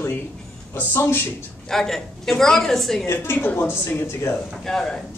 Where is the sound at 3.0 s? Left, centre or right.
Left.